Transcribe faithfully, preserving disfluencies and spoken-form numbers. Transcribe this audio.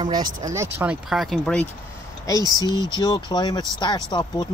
Armrest, electronic parking brake, A C, dual climate, start stop button.